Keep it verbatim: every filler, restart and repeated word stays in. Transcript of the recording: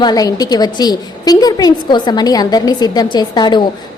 వాళ్ళ ఇంటికి వచ్చి ఫింగర్ ప్రింట్స్ కోసమని అందరినీ సిద్ధం చేస్తాడు.